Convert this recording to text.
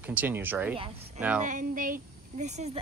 Continues, right? Yes. Now, and then this is the